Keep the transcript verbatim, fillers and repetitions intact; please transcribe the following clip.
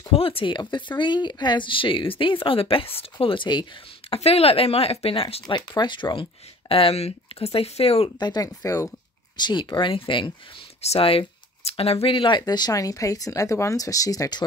Quality of the three pairs of shoes, these are the best quality. I feel like they might have been actually like priced wrong, um, because they feel, they don't feel cheap or anything. So, and I really like the shiny patent leather ones, but she's notorious.